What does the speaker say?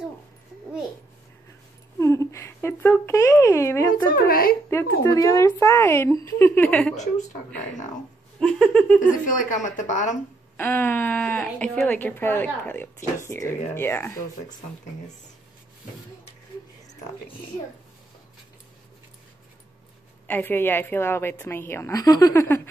It's okay. They have to do the other side. Don't you start crying now. Does it feel like I'm at the bottom? I feel like you're probably up to here. Yeah. It feels like something is stopping me. I feel all the way to my heel now. Okay.